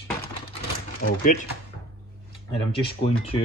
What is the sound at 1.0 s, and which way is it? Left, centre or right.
Speech, left.